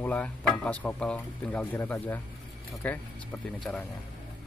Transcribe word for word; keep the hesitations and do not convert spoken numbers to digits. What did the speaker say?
Mula tanpa skopel, tinggal geret aja. Oke, seperti ini caranya.